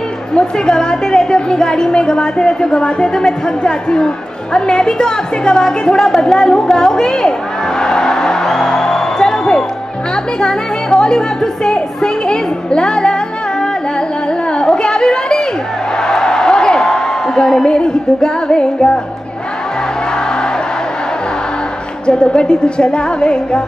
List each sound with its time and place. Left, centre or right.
0.3 s a woman's voice: centre
7.8 s music: centre
10.4 s a woman's voice: centre
14.6 s chatter: centre
16.0 s a sound: centre
22.0 s a woman's voice: left